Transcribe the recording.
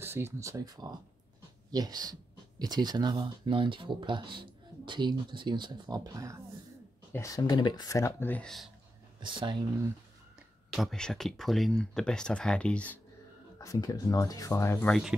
Season so far. Yes, it is another 94 plus team of the season so far player. Yes, I'm getting a bit fed up with this. The same rubbish I keep pulling. The best I've had is, I think it was a 95 rated.